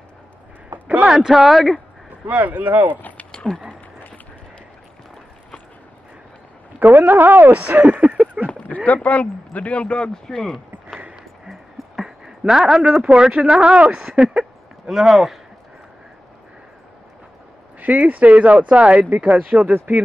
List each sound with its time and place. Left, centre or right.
0.7 s a sound: right
1.0 s speech: centre
2.2 s speech: right
2.9 s a sound: left
6.8 s speech: right
7.5 s speech: right
8.6 s speech: left
10.2 s speech: centre
11.4 s a sound: centre
13.2 s speech: right
14.9 s speech: centre
17.7 s speech: right